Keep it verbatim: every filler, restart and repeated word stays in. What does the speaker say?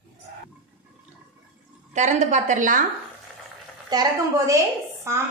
திறந்து பார்த்துடலாம். திறக்கும் போதே சாம்.